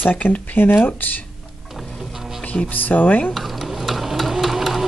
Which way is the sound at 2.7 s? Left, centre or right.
Left.